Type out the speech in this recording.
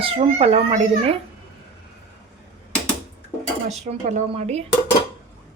Mushroom pulao ಮಾಡಿದ್ದೀನಿ. Mushroom pulao ಮಾಡಿ.